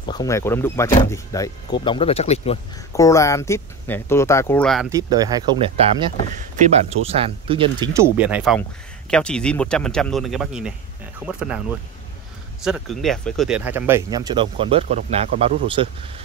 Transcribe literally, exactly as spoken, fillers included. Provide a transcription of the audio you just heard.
Và không hề có đâm đụng va chạm gì. Đấy, cốp đóng rất là chắc lịch luôn. Corolla Altis này, Toyota Corolla Altis đời hai không không tám nhé. Phiên bản số sàn, tư nhân chính chủ, biển Hải Phòng. Keo chỉ zin một trăm phần trăm luôn các bác nhìn này, không mất phần nào luôn. Rất là cứng đẹp với cơ tiền hai trăm bảy mươi lăm triệu đồng, còn bớt, còn độc ná, còn bao rút hồ sơ.